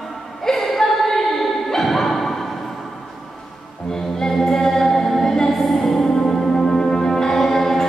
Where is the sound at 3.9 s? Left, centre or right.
Centre.